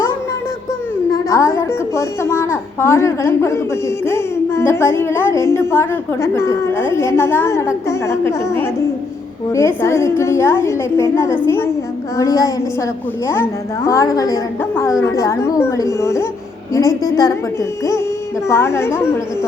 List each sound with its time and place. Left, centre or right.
1.1 s a woman's voice: centre
18.4 s a woman's voice: centre